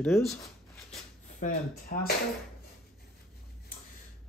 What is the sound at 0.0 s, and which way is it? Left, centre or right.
Speech, centre.